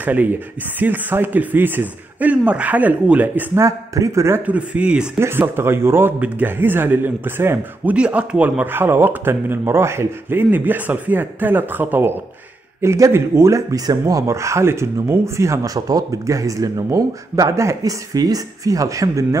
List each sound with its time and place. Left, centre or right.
0.0 s speech: right
3.5 s speech: right
4.4 s speech: centre
5.2 s speech: right
7.9 s speech: centre; by 10.4 s right
10.5 s speech: right
12.8 s speech: right